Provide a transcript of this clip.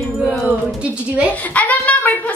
Did you do it? And remember, put